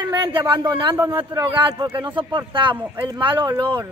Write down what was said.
Abandonando nuestro hogar porque no soportamos el mal olor.